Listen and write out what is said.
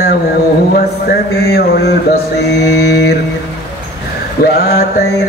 هو السميع البصير. وآتينا.